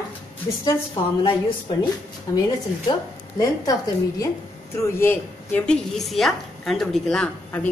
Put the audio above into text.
Distance formula use பண்ணி நம்ம என்ன சொல்லிட்டோம்? Length of the median through A எப்படி ஈஸியாக கண்டுபிடிக்கலாம். அப்படி.